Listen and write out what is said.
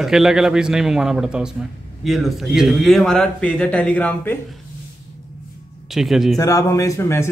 अकेला अकेला पीस नहीं मंगवाना पड़ता उसमें। ये लो सर, ये देखो, ये हमारा पेज है टेलीग्राम पे। ठीक है जी। सर आप हमें इसमें मैसेज।